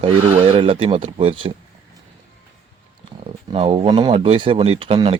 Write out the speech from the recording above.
கயிறு ஒயர் எல்லாத்தையும் பார்த்துட்டு போயிடுச்சு. நான் ஒவ்வொன்றும் அட்வைஸே பண்ணிட்டு இருக்கேன்னு நினைக்கிறேன்.